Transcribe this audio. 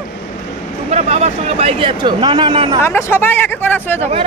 তোমরা বাবার সঙ্গে বাইকে যাচ্ছ? না না না না, আমরা সবাই একে করে হয়ে যাবো।